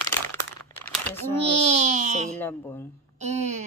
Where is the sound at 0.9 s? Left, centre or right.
Centre.